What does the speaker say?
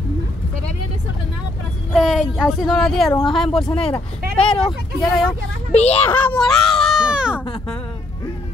Se ve bien desordenado, pero así no, así no la dieron, ajá, en bolsa negra. Pero ya la llevo. ¡Vieja morada!